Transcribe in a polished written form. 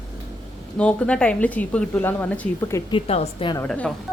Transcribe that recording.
നോക്കുന്ന ടൈമിൽ ചീപ്പ് കിട്ടൂല എന്ന് പറഞ്ഞാൽ ചീപ്പ് കെട്ടിയിട്ട അവസ്ഥയാണ് ഇവിടെ കേട്ടോ.